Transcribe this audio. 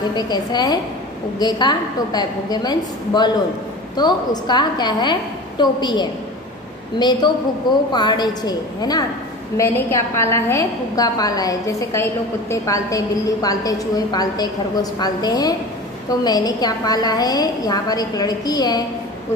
पे कैसा है? फुग्गे का टोपा है। फुग्गे मीन्स बलून, तो उसका क्या है? टोपी है। मैं तो फुग्गो पाड़े छे, है ना। मैंने क्या पाला है? फुग्गा पाला है। जैसे कई लोग कुत्ते पालते हैं, बिल्ली पालते हैं, चूहे पालते हैं, खरगोश पालते हैं, तो मैंने क्या पाला है? यहाँ पर एक लड़की है।